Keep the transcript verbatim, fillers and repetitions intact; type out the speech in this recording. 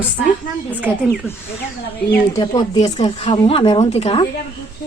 আজকে তিন এটা পদ দিয়ে আজকে খাবো আমি আর অন্তিকা।